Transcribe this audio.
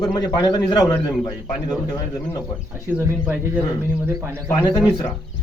म्हणजे पाण्याचा निचरा होणारी जमीन पाहिजे, पाणी धरून ठेवणारी जमीन नको आहे. अशी जमीन पाहिजे ज्या जमिनीमध्ये पाण्याचा निचरा.